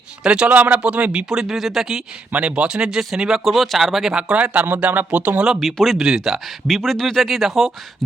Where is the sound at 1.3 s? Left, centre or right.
Centre.